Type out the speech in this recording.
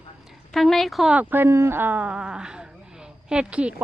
ทางในคอกเพิ่นเฮ็ดขี้